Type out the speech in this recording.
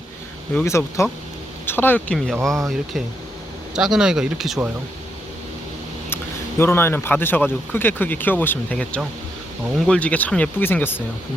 여기서부터 철화육김이, 와, 이렇게 작은 아이가 이렇게 좋아요. 요런 아이는 받으셔가지고 크게 크게 키워보시면 되겠죠. 옹골지게 참 예쁘게 생겼어요.